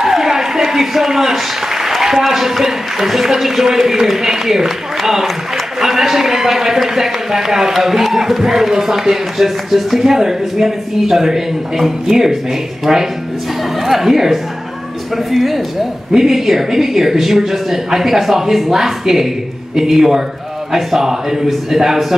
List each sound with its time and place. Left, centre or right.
0.0 s a man's voice: centre